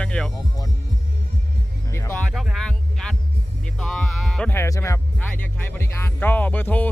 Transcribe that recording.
ช่างเอว ของคน ติดต่อช่องทางการติดต่อ รถแห่ใช่ไหมครับ ใช่เรียกใช้บริการ ก็เบอร์โทร